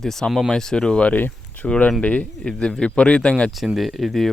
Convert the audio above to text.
ఇది సాంబ మైసూరు వరి చూడండి, ఇది విపరీతంగా వచ్చింది. ఇది.